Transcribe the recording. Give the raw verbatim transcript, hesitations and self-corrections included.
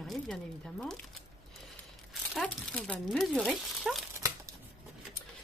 Arrive, bien évidemment. Hop, on va mesurer.